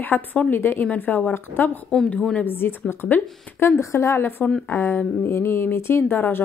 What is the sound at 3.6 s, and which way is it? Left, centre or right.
A woman's voice, left.